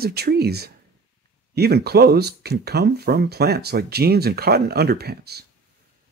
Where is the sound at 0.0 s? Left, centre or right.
Right.